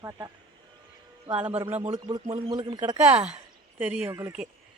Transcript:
பார்த்தா வாழை மரம்லாம் முழுக்கு முழுக்கு முழுக்கு முழுக்குன்னு கிடக்கா தெரியும் உங்களுக்கே.